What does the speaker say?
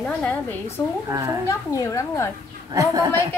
Nó đã bị xuống dốc nhiều lắm rồi. Nó có mấy cái.